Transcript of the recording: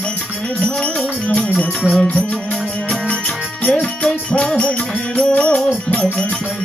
के भन्नु र प्रभु, यस्तै छ है मेरो।